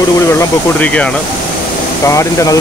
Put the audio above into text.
കൂടി വെള്ളം പോയിക്കൊണ്ടിരിക്കുകയാണ്. കാടിന്റെ.